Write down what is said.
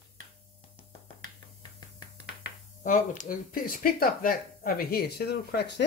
Oh, look, it's picked up that over here. See the little cracks there?